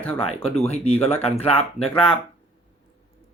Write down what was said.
เท่าไหร่ก็ดูให้ดีก็แล้วกันครับนะครับ